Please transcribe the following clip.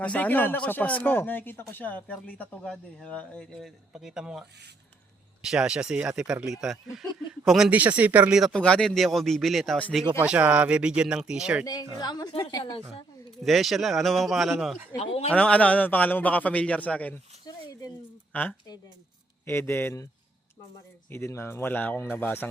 Sa ano, Hindi, kilala ko sa siya. Pasko. Nakikita ko siya, Perlita Tugade. Pakita mo nga. Siya si Ate Perlita. Kung hindi siya si Perlita Tugade, hindi ako bibili. Tapos hindi ko pa siya bibigyan ng t-shirt. Sir, siya lang, sir. Hindi, siya lang. Ano bang pangalan mo? Ano pangalan mo? Baka familiar sa akin. Sir, Eden. Ha? Eden. Eden. Mama Rels. Eden, ma'am. Wala akong nabasang.